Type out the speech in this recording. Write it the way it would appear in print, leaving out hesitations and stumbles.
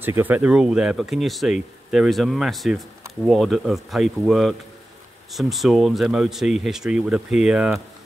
Effect, they're all there, but can you see there is a massive wad of paperwork, some SORNs, MOT history it would appear.